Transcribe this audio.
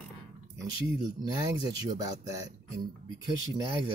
And she nags at you about that. And because she nags